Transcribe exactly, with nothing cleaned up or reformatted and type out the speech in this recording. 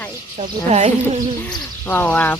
สาวผู้ไทย ว่าว่า